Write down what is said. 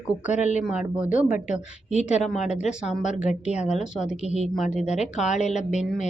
ಕುಕ್ಕರಲ್ಲಿ ಮಾಡ್ಬೋದು, ಬಟ್ ಈ ಥರ ಮಾಡಿದ್ರೆ ಸಾಂಬಾರು ಗಟ್ಟಿ ಆಗಲ್ಲ. ಸೊ ಅದಕ್ಕೆ ಹೀಗೆ ಮಾಡ್ತಿದ್ದಾರೆ. ಕಾಳೆಲ್ಲ ಬೆಂದ.